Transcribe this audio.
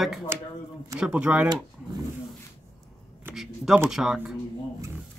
Triple Drident, double Chalk.